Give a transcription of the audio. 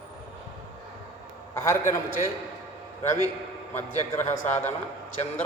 అహర్గణముచే Ravi మధ్యగ్రహ సాధన, చంద్ర.